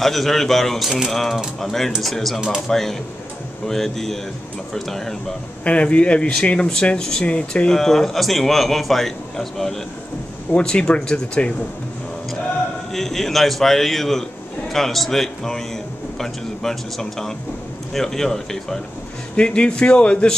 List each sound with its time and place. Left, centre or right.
0.0 s a man's voice: centre
5.6 s speech: left
7.7 s a man's voice: centre
10.5 s speech: centre
12.9 s a man's voice: centre
19.3 s speech: left